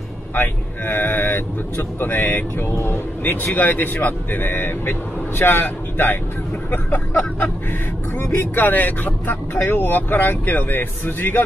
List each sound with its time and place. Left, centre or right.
0.3 s speech: left
3.5 s speech: left